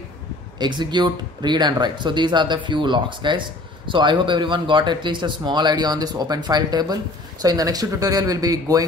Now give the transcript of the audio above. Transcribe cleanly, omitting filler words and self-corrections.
Execute, read and write. So these are the few locks, guys. So I hope everyone got at least a small idea on this open file table. So in the next tutorial, we'll be going